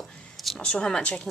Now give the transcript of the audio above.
I'm not sure how much I can